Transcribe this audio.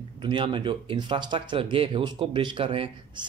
दुनिया में जो इंफ्रास्ट्रक्चरल गैप है उसको ब्रिज कर रहे हैं।